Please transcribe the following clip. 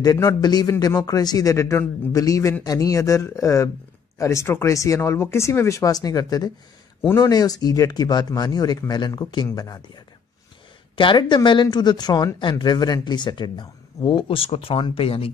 Did not believe in democracy, they did not believe in any other aristocracy and all, वो किसी में विश्वास नहीं करते थे। उन्होंने उस इडियट की बात मानी और एक मेलन को किंग बना दिया गया। Carried the melon to the throne and reverently set it down. वो उसको थ्रोन पे यानी